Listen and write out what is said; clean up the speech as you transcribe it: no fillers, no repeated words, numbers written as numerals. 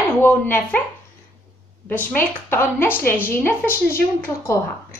هو والنافع باش ما يقطعولناش العجينة فاش نجيو نطلقوها.